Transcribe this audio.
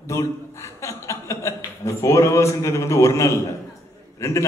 தூள். அந்த 4 ஹவர்ஸ்ன்றது வந்து ஒரு நாள் இல்லை, 2.